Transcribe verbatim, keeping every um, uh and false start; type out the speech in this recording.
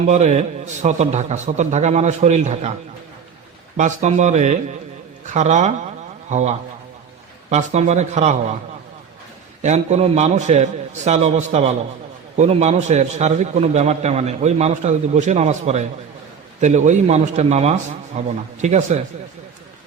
নম্বরে সতর ঢাকা, সতর ঢাকা মানে শরীর ঢাকা। পাঁচ নম্বরে খাড়া হওয়া, পাঁচ নম্বরে খাড়া হওয়া। এখন কোনো মানুষের চাল অবস্থা ভালো, কোনো মানুষের শারীরিক কোনো ব্যাপারটা মানে ওই মানুষটা যদি বসে নামাজ পড়ে তাহলে ওই মানুষটার নামাজ হবে না, ঠিক আছে?